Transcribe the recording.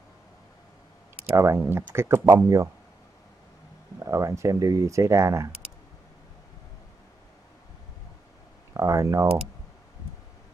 Các bạn nhập cái coupon vô, các bạn xem điều gì xảy ra nè. Rồi no.